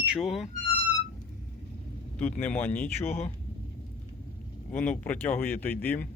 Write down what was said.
Нічого. Тут нема нічого. Воно протягує той дим.